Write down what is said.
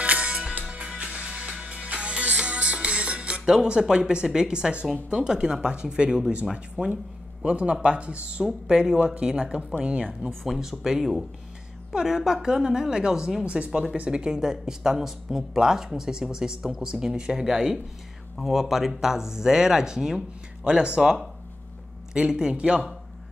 Então você pode perceber que sai som tanto aqui na parte inferior do smartphone, quanto na parte superior aqui na campainha, no fone superior. O aparelho é bacana, né? Legalzinho. Vocês podem perceber que ainda está no plástico. Não sei se vocês estão conseguindo enxergar aí. Mas o aparelho tá zeradinho. Olha só. Ele tem aqui, ó,